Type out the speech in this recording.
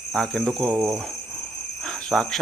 నాకెందుకో.